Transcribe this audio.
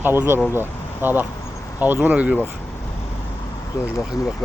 Havuz var orada. Ha bak. Havuz oraya gidiyor bak. Dur bak şimdi bak.